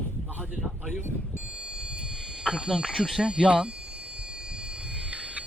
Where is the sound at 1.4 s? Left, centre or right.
Right.